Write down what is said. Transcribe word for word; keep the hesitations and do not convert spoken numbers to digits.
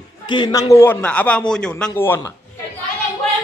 Kii nangu woon na avant moo ñëw, nangu woon na.